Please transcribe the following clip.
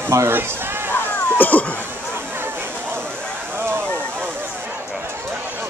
Pirates.